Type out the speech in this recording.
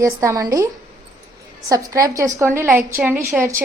చేస్తామండి. సబ్స్క్రైబ్ చేసుకోండి, లైక్ చేయండి, షేర్ చేయండి.